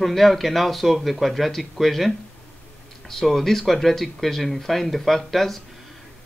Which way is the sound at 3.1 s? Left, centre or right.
Centre.